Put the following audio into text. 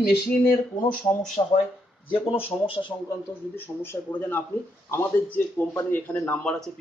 মেশিনের কোনো সমস্যা হয়, যে কোনো সমস্যা সংক্রান্ত যদি সমস্যায় পড়ে যান আপনি, আমাদের যে কোম্পানির এখানে নাম্বার আছে।